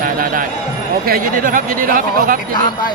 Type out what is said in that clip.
ได้โอเคยินดีด้วยครับยินดีด้วยครับพี่โตครับยินดี